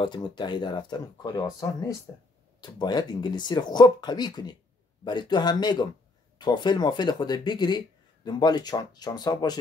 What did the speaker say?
متحده رفتن کار آسان نیست. تو باید انگلیسی رو خوب قوی کنی. برای تو هم می‌گم تافل مافل خود بگیری، دنبال چانسا باشی.